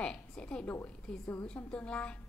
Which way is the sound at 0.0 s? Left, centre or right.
Centre.